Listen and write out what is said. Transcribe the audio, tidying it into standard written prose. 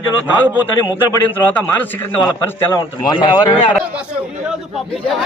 తాగుబోతని ముద్రపడిన తర్వాత మానసికంగా వాళ్ళ పరిస్థితి ఎలా ఉంటుంది?